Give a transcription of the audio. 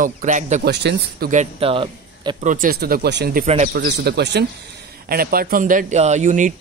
crack the questions, to get approaches to the question, different approaches to the question. And apart from that, you need